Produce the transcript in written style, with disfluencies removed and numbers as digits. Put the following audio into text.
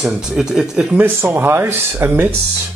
It missed some highs and mids.